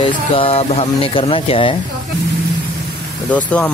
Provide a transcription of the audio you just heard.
इसका अब हमने करना क्या है तो दोस्तों, हम।